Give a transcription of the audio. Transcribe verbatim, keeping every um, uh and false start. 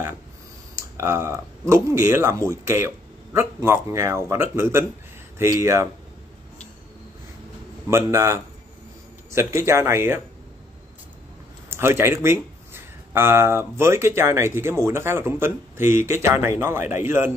À, đúng nghĩa là mùi kẹo, rất ngọt ngào và rất nữ tính. Thì à, mình à, xịt cái chai này á hơi chảy nước miếng. À, với cái chai này thì cái mùi nó khá là trung tính, thì cái chai này nó lại đẩy lên.